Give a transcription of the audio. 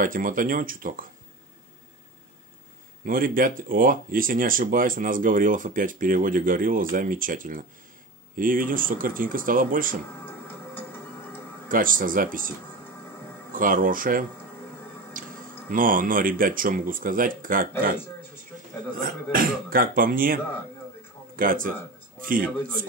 Давайте мотанем чуток. Ну, ребят, о, если не ошибаюсь, у нас Гаврилов опять в переводе Гаврилова, замечательно. И видим, что картинка стала больше. Качество записи хорошее. Но, ребят, что могу сказать, как по мне, кажется, фильм.